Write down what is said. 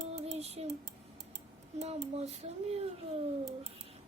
Kardeşim. Lan basamıyoruz.